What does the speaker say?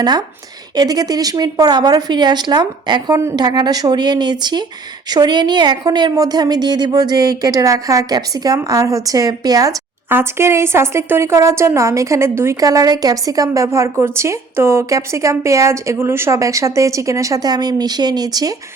না। এদিকে 30 মিনিট পর আবারও ফিরে আসলাম। এখন ঢাকনাটা সরিয়ে নিয়েছি। সরিয়ে নিয়ে এখন এর মধ্যে আমি দিয়ে দিব যে কেটে রাখা ক্যাপসিকাম আর হচ্ছে পেঁয়াজ। আজকের এই সাসলিক তৈরি করার জন্য আমি এখানে দুই কালারের ক্যাপসিকাম ব্যবহার করছি। তো ক্যাপসিকাম, পেঁয়াজ এগুলো সব একসাথে চিকেনের সাথে আমি মিশিয়ে নিয়েছি।